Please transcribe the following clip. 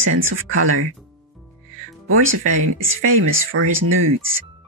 Sense of color. Boissevain is famous for his nudes.